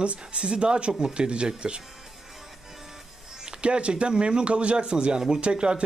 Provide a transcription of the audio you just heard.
Sizi daha çok mutlu edecektir. Gerçekten memnun kalacaksınız yani. Bunu tekrar.